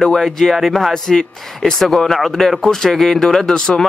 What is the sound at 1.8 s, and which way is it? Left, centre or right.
Speech, centre.